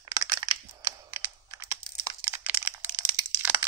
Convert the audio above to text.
(no speech)